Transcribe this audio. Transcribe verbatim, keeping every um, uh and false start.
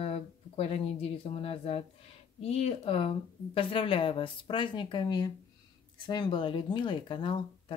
Буквально неделю тому назад. И э, поздравляю вас с праздниками. С вами была Людмила и канал.